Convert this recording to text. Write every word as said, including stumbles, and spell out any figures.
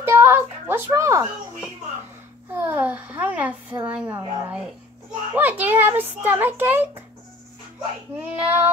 Dog, what's wrong? Uh, I'm not feeling alright. What, do you have a stomach ache? No.